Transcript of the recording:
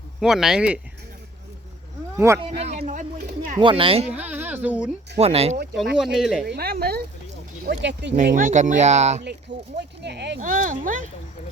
งวดไหนพี่ งวด งวดไหน 550 งวดไหน ก็งวดนี้แหละ มามือ 1 กันยา เออมา